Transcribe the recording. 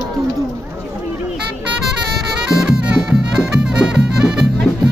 (no speech)